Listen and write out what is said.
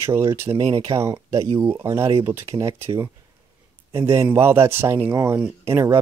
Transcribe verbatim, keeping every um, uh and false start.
Controller to the main account that you are not able to connect to, and then while that's signing on, interrupt.